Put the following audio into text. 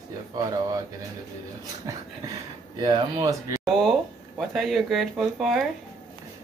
Your father walking in the video. Yeah, I'm most grateful. Oh, what are you grateful for?